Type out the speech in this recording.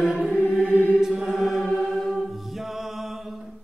Güte. Ja.